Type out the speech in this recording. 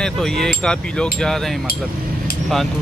तो ये काफ़ी लोग जा रहे हैं, मतलब।